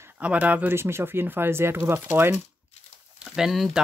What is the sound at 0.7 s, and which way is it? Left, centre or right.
Speech, right.